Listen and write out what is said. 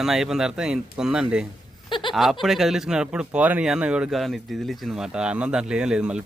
అన్న అయిపోయిన తర్వాత ఇంత ఉందండి. అప్పుడే కదిలించుకున్నప్పుడు పోరని అన్న ఎవడు కావాలని దిదిలిచ్చింది అనమాట. అన్నం దాంట్లో ఏం లేదు మళ్ళీ.